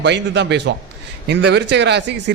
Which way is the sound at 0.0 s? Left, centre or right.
Right.